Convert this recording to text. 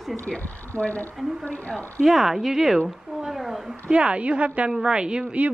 Is here more than anybody else. Yeah, you do. Literally. Yeah, you have done right. You